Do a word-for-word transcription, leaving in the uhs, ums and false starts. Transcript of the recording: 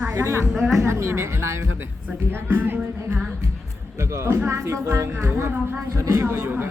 เคยได้ยินมันมีแม่นายไหมครับเนี่ย สวัสดีด้านหน้าด้วยนะคะ แล้วก็ซี่โครงหมูครับตอนนี้ก็อยู่กับ